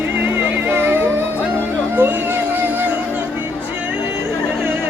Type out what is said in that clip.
Boynum kıldan ince.